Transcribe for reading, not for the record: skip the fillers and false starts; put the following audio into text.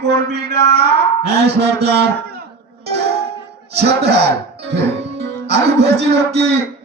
করবি না? হ্যাঁ সর্দার। সর্দার, আমি বলছিলাম কি।